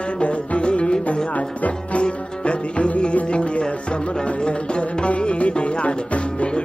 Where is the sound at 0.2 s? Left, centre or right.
Left.